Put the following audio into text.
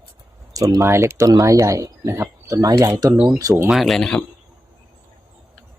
ต้นไม้เล็กต้นไม้ใหญ่นะครับ ต้นไม้ใหญ่ต้นนู้นสูงมากเลยนะครับ